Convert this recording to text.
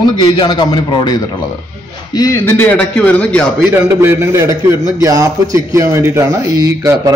ഗേജാണ് company provide ചെയ്തിട്ടുള്ളത്. ഈ ഇതിന്റെ ഇടയ്ക്ക് വരുന്ന ഗ്യാപ്പ്, ഈ രണ്ട് ബ്ലേഡിനും കൂടെ ഇടയ്ക്ക് വരുന്ന ഗ്യാപ്പ് ചെക്ക് ചെയ്യാൻ വേണ്ടിയിട്ടാണ് ഈ.